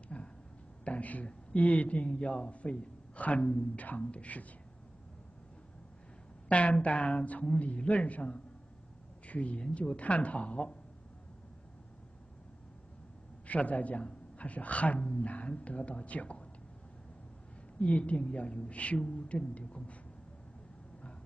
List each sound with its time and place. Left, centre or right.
0.1 s a sound: left
0.8 s a man's voice: left
6.5 s a man's voice: left
13.5 s a man's voice: left
17.7 s a man's voice: left